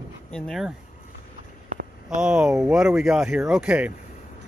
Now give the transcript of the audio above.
In there. Oh, what do we got here? Okay.